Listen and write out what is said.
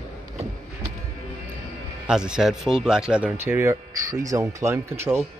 As I said, full black leather interior, 3-zone climate control.